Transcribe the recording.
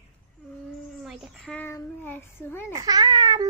মই এতিয়া খাম আছোঁ, হয় নাই? খাম।